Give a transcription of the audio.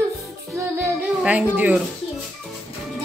Ben gidiyorum.